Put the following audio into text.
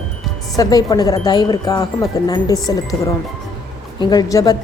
செவ்வை பண்ணுகிற தயவிற்காக உமக்கு நன்றி செலுத்துகிறோம். எங்கள் ஜெபத்தை.